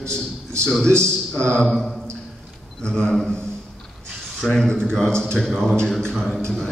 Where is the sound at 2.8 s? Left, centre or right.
Centre.